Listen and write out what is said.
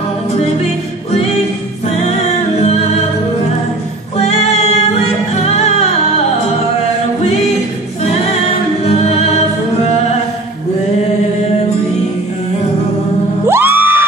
And baby, we found love right where we are. And we found love right where we are.